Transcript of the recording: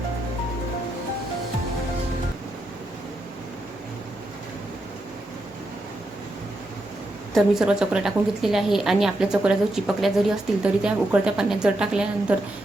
तर मी सर्व चकोल्या टाकून घेतलेल्या आहे आणि आपल्या चकोल्या जर चिपकल्या जरी असतील तरी त्या उकळत्या पाण्यात जर टाकल्यानंतर.